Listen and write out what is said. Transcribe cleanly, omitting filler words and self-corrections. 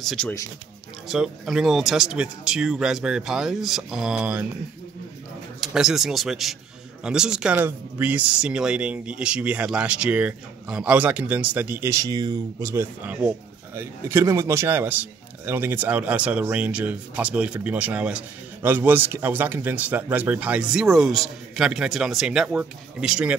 Situation. So I'm doing a little test with two Raspberry Pis on basically the single switch. This was kind of re-simulating the issue we had last year. I was not convinced that the issue was with, it could have been with MotionEyeOS. I don't think it's outside of the range of possibility for it to be MotionEyeOS. But I was not convinced that Raspberry Pi Zeros cannot be connected on the same network and be streaming at